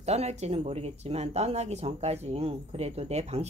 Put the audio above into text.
떠날지는 모르겠지만 떠나기 전까지 그래도 내 방식.